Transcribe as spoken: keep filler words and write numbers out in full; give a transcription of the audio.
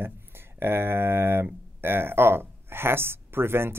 É, é, ó, has prevented.